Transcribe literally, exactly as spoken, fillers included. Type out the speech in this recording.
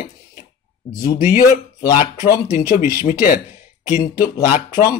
যদিও প্ল্যাটফর্ম তিনশো বিশ মিটার, কিন্তু প্ল্যাটফর্ম।